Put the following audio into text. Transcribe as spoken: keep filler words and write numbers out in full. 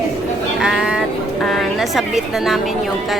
At uh, nasubmit na namin yung.